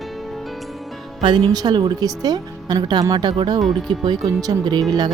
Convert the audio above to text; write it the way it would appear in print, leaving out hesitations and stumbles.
10 నిమిషాలు ఉడికిస్తే మనకు టమాటా కూడా ఉడికిపోయి కొంచెం గ్రేవీ లాగా.